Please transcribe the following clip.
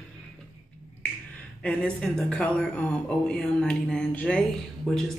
And it's in the color OM99J, which is